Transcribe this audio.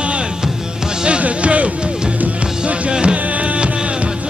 Is the truth. Put your head.